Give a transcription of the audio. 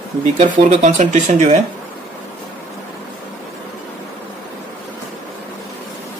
Beaker 4 का concentration जो है।